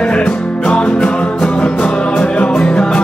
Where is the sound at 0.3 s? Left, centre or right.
Centre.